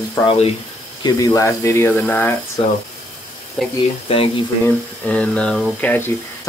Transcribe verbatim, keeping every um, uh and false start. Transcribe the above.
Probably could be last video of the night. So thank you, thank you for being, and uh, we'll catch you.